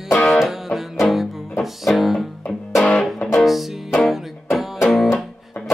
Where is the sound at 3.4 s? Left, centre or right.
Centre.